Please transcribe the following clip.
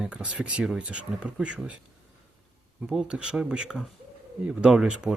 Якраз фіксується, щоб не прикручувалось. Болтик, шайбочка і вдавлюєш поршень.